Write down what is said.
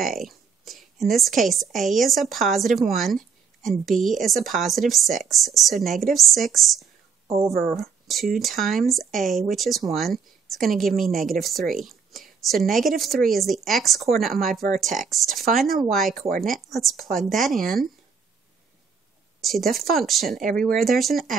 A. In this case, A is a positive 1 and B is a positive 6. So negative 6 over 2 times A, which is 1, is going to give me negative 3. So negative 3 is the x-coordinate of my vertex. To find the y-coordinate, let's plug that in to the function. Everywhere there's an